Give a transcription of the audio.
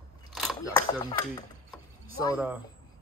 Got 7 feet. So the